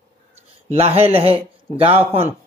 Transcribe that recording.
লাহে লাহে গাঁওখন।